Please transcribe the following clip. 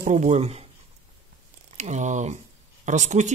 Попробуем раскрутить.